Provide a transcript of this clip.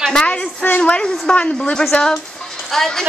Madison, what is this behind the bloopers of? The